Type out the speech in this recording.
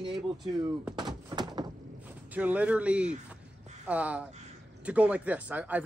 Able to literally to go like this. I've